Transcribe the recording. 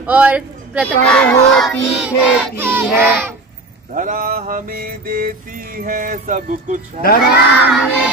और होती खेती है। धरा हमें देती है सब कुछ, धरा हमें।